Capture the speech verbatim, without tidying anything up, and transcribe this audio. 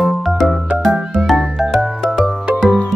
(no speech)